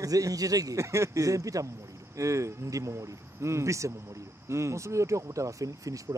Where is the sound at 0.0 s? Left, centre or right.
Right.